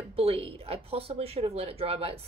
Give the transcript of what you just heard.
Bleed. I possibly should have let it dry by itself.